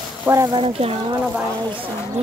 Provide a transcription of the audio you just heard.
Whatever, I don't care. I want to buy something.